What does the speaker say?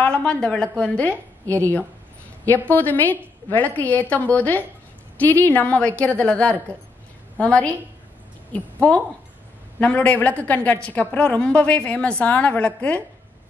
தாராளமாக இந்த விளக்கு வந்து எரியும். எப்போதுமே விளக்கு ஏற்றும் போது திரி நம்ம வைக்கிறதுல தான் இருக்குது. அது மாதிரி இப்போது நம்மளுடைய விளக்கு கண்காட்சிக்கு அப்புறம் ரொம்பவே ஃபேமஸான விளக்கு.